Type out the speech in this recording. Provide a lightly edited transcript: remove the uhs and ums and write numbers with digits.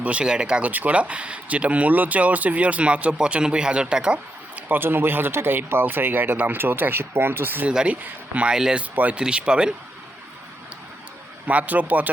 বসে গাড়িটা কাগজ করা, যেটা মূল্য চাওয়া হচ্ছে ভিউয়ার্স মাত্র 95,000 টাকা। 95,000 টাকা এই পালসার এই গাড়িটার দাম চলছে। 150 সিসির গাড়ি, মাইলেজ 35 পাবেন, মাত্র।